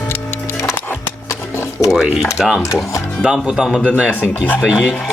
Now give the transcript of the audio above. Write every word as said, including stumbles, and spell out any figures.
Ой, дампу. Дампу там одинесенький стоїть.